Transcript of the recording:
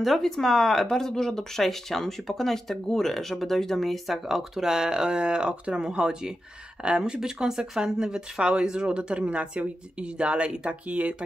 Wędrowiec ma bardzo dużo do przejścia. On musi pokonać te góry, żeby dojść do miejsca, o które mu chodzi. Musi być konsekwentny, wytrwały i z dużą determinacją iść dalej. I taki